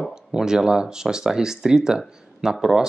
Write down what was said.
Onde ela só está restrita na próstata.